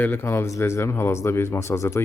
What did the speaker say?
Dəyərli kanal izləyicilərim, hal-hazırda biz Masazırda.